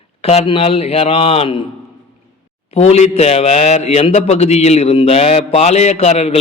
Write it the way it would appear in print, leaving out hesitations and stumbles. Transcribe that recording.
Kernel Heron. Pulithevar எந்த பகுதியில் இருந்த பாளையக்காரர்களின்